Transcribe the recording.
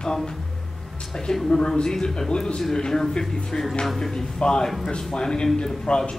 I can't remember, it was either, I believe it was either NAREM 53 or NAREM 55. Chris Flanagan did a project.